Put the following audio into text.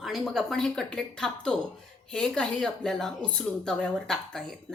आणि मग आपण हे कटलेट थापतो, हे काही आपल्याला उचलून तव्यावर टाकता येत नाही.